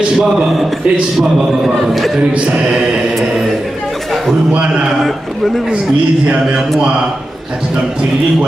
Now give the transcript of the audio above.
H Baba, H Baba Baba, karibu sana. Huyu bwana siku hizi ameamua katika mtiririko.